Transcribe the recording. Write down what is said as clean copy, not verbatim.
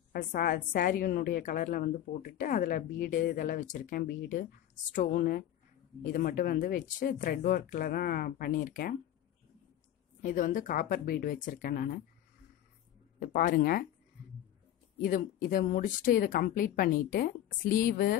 அது சாரியினுடைய கலரில் வந்து போட்டுட்டு அதில் பீடு இதெல்லாம் வச்சுருக்கேன். பீடு, ஸ்டோனு இது மட்டும் வந்து வச்சு த்ரெட் ஒர்க்கில் தான் பண்ணியிருக்கேன். இது வந்து காப்பர் பீடு வச்சுருக்கேன் நான். இது பாருங்கள். இதை முடிச்சுட்டு இதை கம்ப்ளீட் பண்ணிவிட்டு ஸ்லீவு,